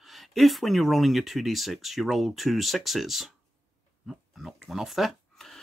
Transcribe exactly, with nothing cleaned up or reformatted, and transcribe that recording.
If when you're rolling your two d six, you roll two sixes, oh, I knocked one off there.